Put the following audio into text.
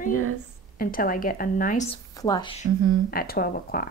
Yes. Until I get a nice flush at 12 o'clock.